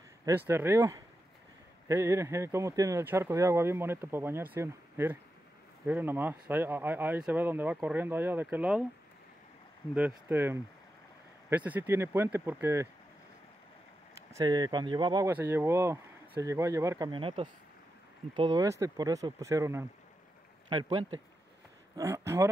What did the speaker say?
Este río, miren, miren cómo tiene el charco de agua bien bonito para bañarse uno. Miren, miren nomás, ahí se ve donde va corriendo allá de aquel lado. Este sí tiene puente porque cuando llevaba agua se llegó a llevar camionetas en todo esto y por eso pusieron el puente. Ahora.